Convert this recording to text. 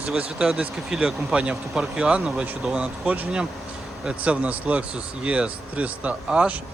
Вас вітає одеська філія компанії «Автопарк ЮА», нове чудове надходження. Це в нас Lexus ES 300H.